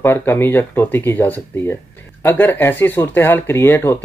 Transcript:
पर कमी या कटौती की जा सकती है। अगर ऐसी सूरत हाल क्रिएट होती।